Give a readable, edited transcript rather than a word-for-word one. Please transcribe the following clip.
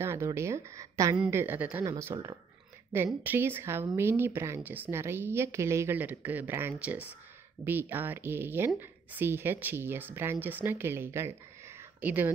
அதோடைய தண்டு, அதை தான் நம்ம சொல்கிறோம். Then trees have many branches. நிறைய கிளைகள் இருக்குது. பிரான்ச்சஸ், BRANCHES, பிரான்ச்சஸ்னால் கிளைகள். இது.